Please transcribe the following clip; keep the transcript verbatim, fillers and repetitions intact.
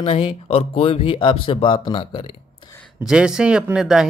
नहीं और कोई भी आपसे बात ना करे। जैसे ही अपने दाहिने।